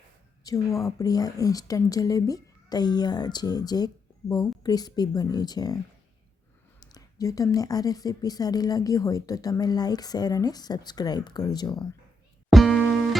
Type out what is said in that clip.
જુઓ, આપણી આ ઇન્સ્ટન્ટ જલેબી તૈયાર છે, જે બહુ ક્રિસ્પી બની છે. જો તમને આ રેસીપી સારી લાગી હોય તો તમે લાઇક, શેર અને સબસ્ક્રાઈબ કરજો.